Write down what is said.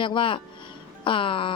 ยกว่า